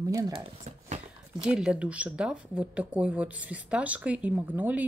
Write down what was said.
Мне нравится. Гель для душа Dove, вот такой вот с фисташкой и магнолией.